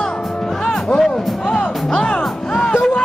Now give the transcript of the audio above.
Oh. Ah.